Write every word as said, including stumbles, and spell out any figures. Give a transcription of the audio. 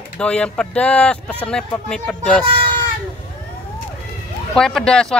Doyan pedes, pesennya Pop Mie pedes. Kue pedes.